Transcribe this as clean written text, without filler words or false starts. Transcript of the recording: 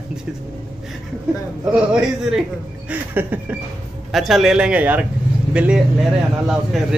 अच्छा ले लेंगे यार, बिल्ली ले रहे हैं ना, अल्लाह उसके।